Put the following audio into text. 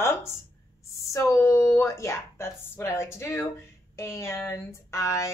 So yeah, that's what I like to do. And I